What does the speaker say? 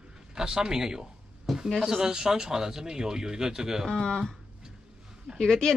它上面应该有，应该是它这个双床的，这边有一个这个，嗯，有个电。